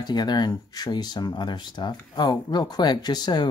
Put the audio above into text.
Together and show you some other stuff. Oh, real quick, just so